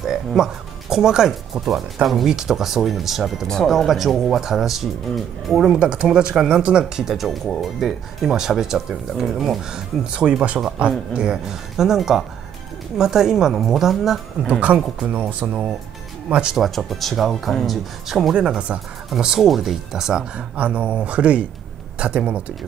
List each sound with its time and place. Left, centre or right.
0.0 s speech: centre
5.8 s speech: centre
9.7 s speech: centre
14.5 s speech: right
16.5 s speech: centre
18.3 s speech: centre
20.5 s speech: right